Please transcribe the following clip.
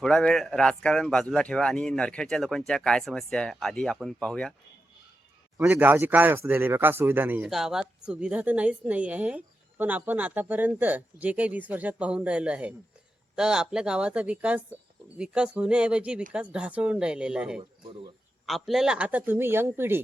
थोडा वेळ राजकारण बाजूला ठेवा आणि नरखेडच्या लोकांच्या काय समस्या आहे आधी आपण पाहूया. म्हणजे गावाची काय अवस्था झाली आहे, का सुविधा नाही आहे? गावात सुविधा तर नाहीच नाही आहे, पण आपण आतापर्यंत जे काही 20 वर्षात पाहून राहिलो आहे, तर आपल्या गावाचा विकास विकास होण्याऐवजी विकास ढासळून राहिलेला आहे. आपल्याला आता तुम्ही यंग पिढी.